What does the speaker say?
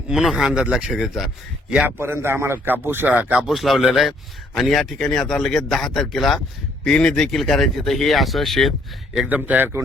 म्हणून हा अंदाज लक्षात घ्यायचा. यापर्यंत आम्हाला कापूस कापूस लावलेला आहे आणि या ठिकाणी आता लगेच 10 तारखेला पेरणी देखील करायची. तर हे असं शेत एकदम तयार करून.